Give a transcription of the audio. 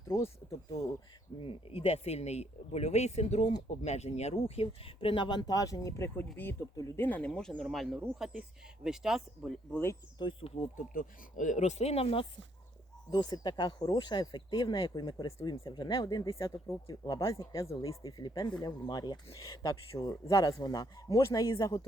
Артроз, тобто йде сильний больовий синдром, обмеження рухів при навантаженні, при ходьбі, тобто людина не може нормально рухатись, весь час болить той суглоб. Тобто рослина в нас досить така хороша, ефективна, якою ми користуємося вже не один десяток років, лабазник в'язолистий, філіпендуля ульмарія. Так що зараз вона можна її заготовити.